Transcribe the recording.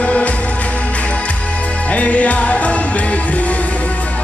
En ja, dan weet ik.